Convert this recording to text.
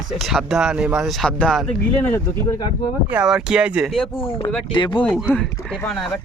সাবধান, এই মাসে সাবধান। গিলে না তো কি করে কাটবো এবার? আবার কি আছে? টেপু, এবার টেপু? টেপা না, এবার।